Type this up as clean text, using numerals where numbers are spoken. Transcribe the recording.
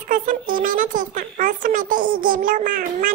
కోసం ఏమైనా చేస్తా. అవసరమైతే ఈ గేమ్లో మా అమ్మ.